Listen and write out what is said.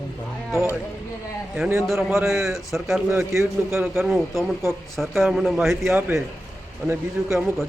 તો એની અંદર અમારે સરકારને કેવી રીતનું કરવું, તો અમને કોઈક સરકાર અમને માહિતી આપે. અને બીજું કે અમુક.